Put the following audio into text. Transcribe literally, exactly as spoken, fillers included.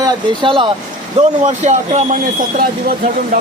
या देशाला दोन वर्षे अकरा महिने सतरा दिवस झटून.